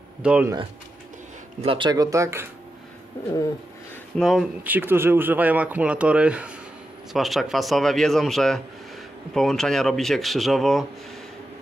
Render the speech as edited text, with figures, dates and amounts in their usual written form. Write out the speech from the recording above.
Dolne. Dlaczego tak? No, ci, którzy używają akumulatory, zwłaszcza kwasowe, wiedzą, że połączenia robi się krzyżowo.